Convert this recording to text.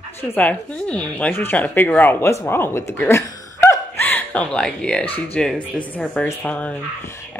She was like, like she was trying to figure out what's wrong with the girl. I'm like, yeah, this is her first time.